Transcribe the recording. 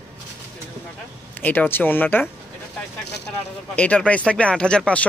এটা হচ্ছে ওড়নাটা, এটার প্রাইস থাকবে 8500।